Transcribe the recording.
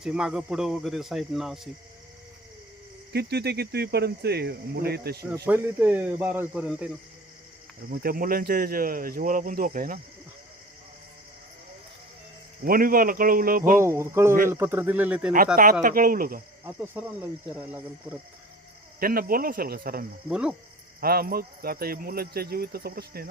मागं पुढं वगैरे साईडनं अशी. कितवी ते कितवी पर्यंत मुलं येत अशी? पहिली ते 12वी पर्यंत आहे ना. अरे मग त्या मुलांच्या जीवाला पण धोका आहे ना. वन विभागाला कळवलं पण? हो, कळवलेलं, पत्र दिलेले त्यांनी. आत्ता आत्ता कळवलं का? आता सरांना विचारायला लागेल परत. त्यांना बोलवशाल का सरांना? बोलू. हा, मग आता हे मुलांच्या जीविताचा प्रश्न आहे ना.